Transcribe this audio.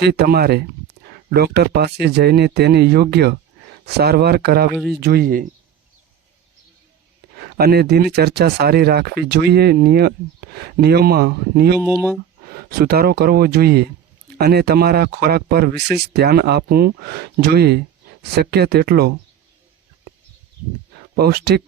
તમારે ડૉક્ટર પાસે જઈને તેની યોગ્ય સારવાર કરાવવી જોઈએ અને દિનચર્યા સારી રાખવી જોઈએ. નિયમોમાં સુધારો કરવો જોઈએ અને તમારા ખોરાક પર વિશેષ ધ્યાન આપવું જોઈએ. શક્ય તેટલો પૌષ્ટિક.